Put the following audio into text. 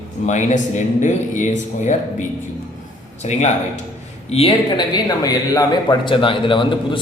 Minus 2 a square b cube. சரிங்களா? Right. ஏற்கனவே நம்ம எல்லாமே படித்ததான். இதில் வந்து புதுசாக.